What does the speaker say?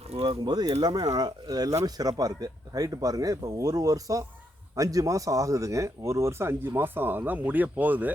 பார்க்கும்போது எல்லாமே சிறப்பாக இருக்குது. ஹைட்டு பாருங்கள். இப்போ ஒரு வருஷம் 5 மாதம் ஆகுதுங்க. ஒரு வருஷம் 5 மாதம் தான் முடிய போகுது.